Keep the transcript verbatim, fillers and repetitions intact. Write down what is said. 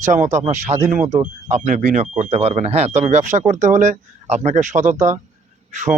ইচ্ছা মতো, আপনার স্বাধীন মতো আপনি বিনিয়োগ করতে পারবেন। হ্যাঁ, তবে ব্যবসা করতে হলে আপনাকে সততা।